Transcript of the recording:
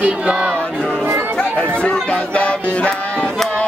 לנו את סוכת דוד.